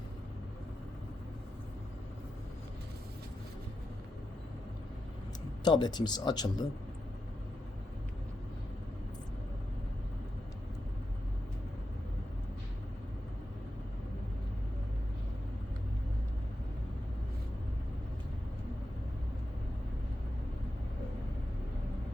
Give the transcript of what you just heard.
Tabletimiz açıldı.